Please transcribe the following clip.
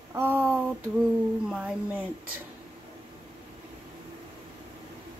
All through my mint.